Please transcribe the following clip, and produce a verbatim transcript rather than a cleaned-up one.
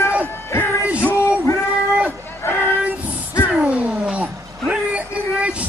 Here is your winner and still the E H.